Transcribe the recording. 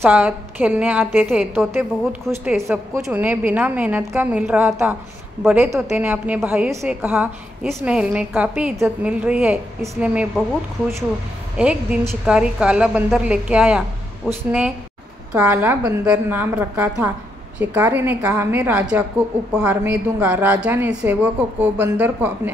साथ खेलने आते थे। तोते बहुत खुश थे। सब कुछ उन्हें बिना मेहनत का मिल रहा था। बड़े तोते ने अपने भाई से कहा, इस महल में काफ़ी इज्जत मिल रही है, इसलिए मैं बहुत खुश हूँ। एक दिन शिकारी काला बंदर लेके आया। उसने काला बंदर नाम रखा था। शिकारी ने कहा, मैं राजा को उपहार में दूंगा। राजा ने सेवकों को बंदर को अपने।